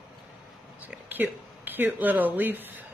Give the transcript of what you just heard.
It's got a cute, cute little leaf.